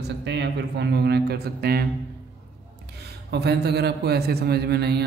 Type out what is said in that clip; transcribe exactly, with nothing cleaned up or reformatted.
सकते हैं या फिर फ़ोन को कनेक्ट कर सकते हैं। और फ्रेंड्स, अगर आपको ऐसे समझ में नहीं।